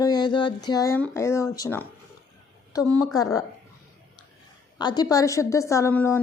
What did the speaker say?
25వ అధ్యాయం 5వ వచనం. తుమ్మకర్ర. అతి పరిశుద్ధ స్థలంలోని.